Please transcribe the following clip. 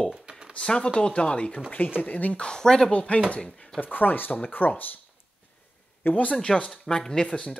Salvador Dalí completed an incredible painting of Christ on the cross. It wasn't just magnificent